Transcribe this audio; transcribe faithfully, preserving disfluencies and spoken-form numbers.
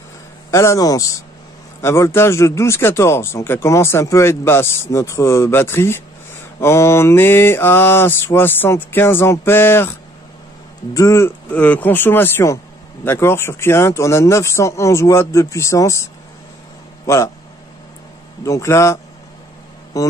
Elle annonce un voltage de douze quatorze, donc elle commence un peu à être basse, notre batterie. On est à soixante-quinze ampères de euh, consommation, d'accord, sur Current, on a neuf cent onze watts de puissance. Voilà. Donc là, on